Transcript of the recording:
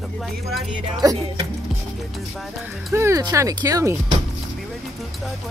Did what I did downstairs. Trying to kill me.